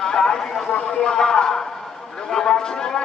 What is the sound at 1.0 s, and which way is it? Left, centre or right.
A man's voice, centre.